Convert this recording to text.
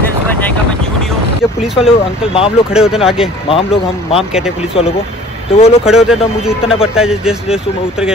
जाएगा मैं जूडियो। जब पुलिस वाले अंकल माम लोग खड़े होते हैं ना आगे, माम लोग, हम माम कहते हैं पुलिस वालों को, तो वो लोग खड़े होते हैं तो मुझे उतरना पड़ता है। जैसे जैसे मैं उतर गया।